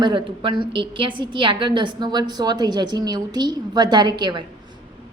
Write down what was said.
હતું, પણ 81થી આગળ 10નો વર્ગ 100 થઈ જાય છે, 90થી વધારે કહેવાય.